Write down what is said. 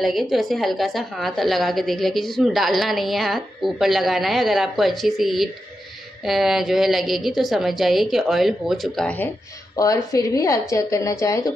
लगे तो ऐसे हल्का सा हाथ लगा के देख लें कि जिसमें डालना नहीं है, हाथ ऊपर लगाना है। अगर आपको अच्छी सी हीट जो है लगेगी तो समझ जाइए कि ऑयल हो चुका है। और फिर भी आप चेक करना चाहें तो।